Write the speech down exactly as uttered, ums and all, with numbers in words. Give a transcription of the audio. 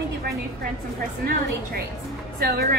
Give our new friend some personality traits. So we're going